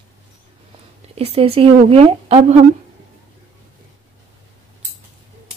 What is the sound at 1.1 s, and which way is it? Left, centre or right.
Speech, right.